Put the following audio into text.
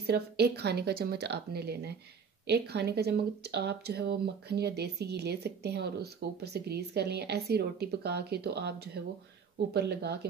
सिर्फ एक खाने का चम्मच आपने लेना है। एक खाने का चम्मच आप जो है वो मक्खन या देसी घी ले सकते हैं और उसको ऊपर से ग्रीस कर लें। ऐसी रोटी पका के तो आप जो है वो ऊपर लगा के।